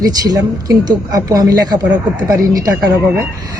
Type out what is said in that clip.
ছিলাম, কিন্তু আপু আমি লেখাপড়া করতে পারিনি টাকার অভাবে।